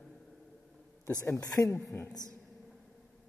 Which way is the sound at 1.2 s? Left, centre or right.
Left.